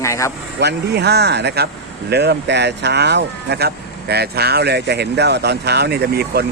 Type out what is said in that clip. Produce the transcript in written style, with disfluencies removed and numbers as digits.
ไงครับ วันที่5นะครับ เริ่มแต่เช้านะครับ แต่เช้าเลยจะเห็นได้ว่าตอนเช้าเนี่ยจะมีคน